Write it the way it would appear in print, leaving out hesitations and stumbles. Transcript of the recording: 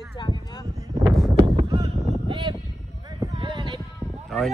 Rồi.